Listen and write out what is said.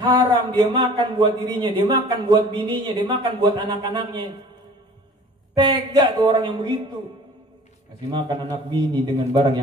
Haram dia makan buat dirinya, dia makan buat bininya, dia makan buat anak-anaknya. Tega tuh orang yang begitu. Kasih makan anak bini dengan barang yang